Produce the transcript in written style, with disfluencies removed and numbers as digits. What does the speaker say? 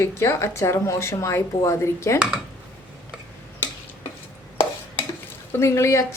വയ്ക്കുക, അച്ചാർ മോശമായി പോവാതിരിക്കാൻ. അപ്പോൾ നിങ്ങൾ ഈ